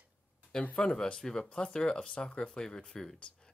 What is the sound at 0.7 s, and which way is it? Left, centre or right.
Speech, centre.